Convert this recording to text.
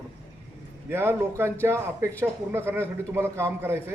या लोकांच्या अपेक्षा पूर्ण करण्यासाठी तुम्हाला काम करायचं आहे.